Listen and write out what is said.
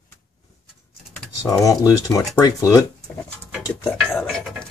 so I won't lose too much brake fluid. Get that out of there.